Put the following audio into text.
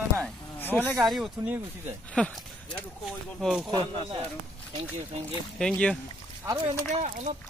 নাই, নহ'লে গাড়ী উঠনিয়ে গুচি যায়। Thank you, thank you. Thank you. আৰু এনেকা অলপ।